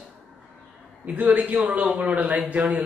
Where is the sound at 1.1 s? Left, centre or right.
Right.